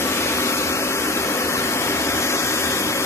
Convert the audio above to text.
(no speech)